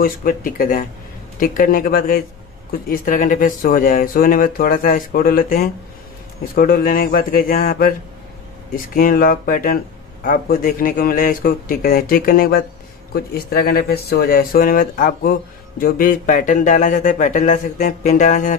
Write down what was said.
इस पर टिक कर दें। टिक करने के बाद गाइस कुछ इस तरह का इंटरफेस शो हो जाएगा। शो होने के बाद थोड़ा सा स्क्रॉल लेते हैं। स्क्रॉल लेने के बाद गाइस यहाँ पर screen lock pattern आपको देखने को मिलेगा, इसको टिक कर दें। टिक करने के बाद कुछ इस तरह का इंटरफेस शो हो जाए। शो होने के बाद आपको जो भी पैटर्न डालना चाहते हैं पैटर्न डाल सकते हैं, पिन डालना चाहते हैं।